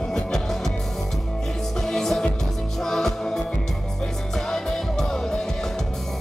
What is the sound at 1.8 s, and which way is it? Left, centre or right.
Music, centre.